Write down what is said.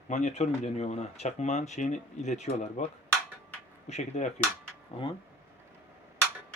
Manyetör mü deniyor ona? Çakmağın şeyini iletiyorlar bak. Bu şekilde yakıyor. Ama.